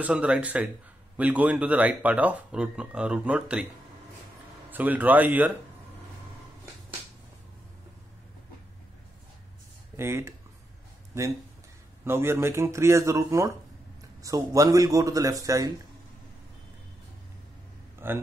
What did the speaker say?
On the right side will go into the right part of root node 3. So we'll draw here 8, then now we are making 3 as the root node. So 1 will go to the left side and